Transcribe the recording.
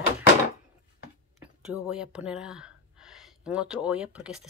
Yo voy a poner en otra olla porque este